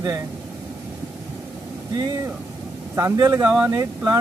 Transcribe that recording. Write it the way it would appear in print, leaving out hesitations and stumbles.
की चांदेल गांवान एक प्लांट.